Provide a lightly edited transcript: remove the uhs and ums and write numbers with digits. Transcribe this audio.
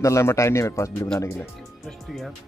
इतना लंबा टाइम नहीं है मेरे पास वीडियो बनाने के लिए। टेस्टी है।